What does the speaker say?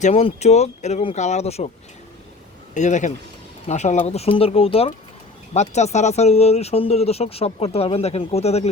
যেমন চোখ এরকম কালার দর্শক। এই যে দেখেন মাশাআল্লাহ কত সুন্দর কবুতর, বাচ্চা সারাসারি সৌন্দর্য দর্শক সব করতে পারবেন। দেখেন কবুতর দেখলে।